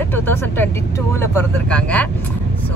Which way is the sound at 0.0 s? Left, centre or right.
Centre.